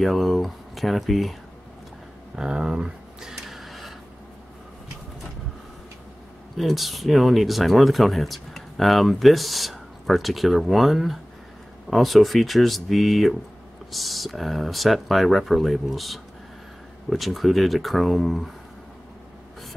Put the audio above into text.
Yellow canopy. It's, you know, a neat design. One of the Coneheads. This particular one also features the set by Reprolabels, which included a chrome